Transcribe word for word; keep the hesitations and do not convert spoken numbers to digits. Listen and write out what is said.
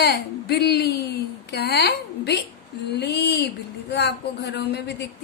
बिल्ली। क्या है? बिल्ली। बिल्ली तो आपको घरों में भी दिखती।